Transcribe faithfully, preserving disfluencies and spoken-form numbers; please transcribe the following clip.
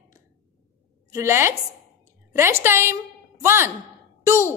Relax. Rest time. One, two.